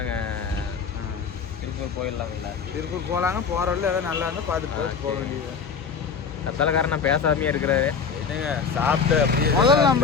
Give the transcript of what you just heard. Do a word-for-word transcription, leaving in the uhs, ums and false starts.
திருப்பூர் போயிடலாங்களா? திருப்பூர் போகலாங்க. போகிற வழியில ஏதாவது நல்லா இருந்தால் பார்த்துட்டு பார்த்து போக வேண்டியது. கத்தலக்காரன் பேசாமையே இருக்கிறாரு. என்னங்க சாப்பிட்டு அப்படியே. முதல்ல நம்ம.